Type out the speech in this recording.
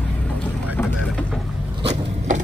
Vai vedere.